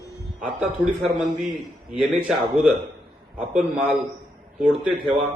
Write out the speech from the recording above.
आता थोडीफार मंदी येण्याच्या अगोदर आपण माल तोडते ठेवा.